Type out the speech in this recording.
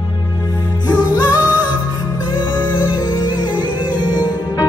You love me.